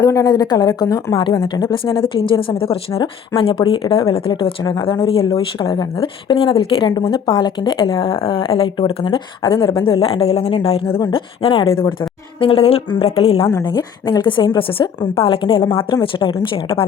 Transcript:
അതുകൊണ്ടാണ് അതിന്റെ കളറൊക്കെ ഒന്ന് മാറി വന്നിട്ടുണ്ട്. പ്ലസ് ഞാനത് ക്ലീൻ ചെയ്യുന്ന സമയത്ത് കുറച്ച് നേരം മഞ്ഞപ്പൊടിയുടെ വെള്ളത്തിലിട്ട് വെച്ചിട്ടുണ്ടായിരുന്നു. അതാണ് ഒരു യെല്ലോയിഷ് കളർ കാണുന്നത്. പിന്നെ ഞാൻ അതിലേക്ക് 2-3 പാലക്കിന്റെ ഇല ഇട്ട് കൊടുക്കുന്നുണ്ട്. അത് നിർബന്ധമില്ല, എന്റെ കയ്യിൽ അങ്ങനെ ഉണ്ടായിരുന്നത് കൊണ്ട് ഞാൻ ആഡ് ചെയ്ത് കൊടുത്തത്. നിങ്ങളുടെ കയ്യിൽ ബ്രക്കലി ഇല്ലാന്നുണ്ടെങ്കിൽ നിങ്ങൾക്ക് സെയിം പ്രോസസ്സ് പാലക്കിന്റെ ഇല മാത്രം വെച്ചിട്ടായാലും ചെയ്യാം കേട്ടോ.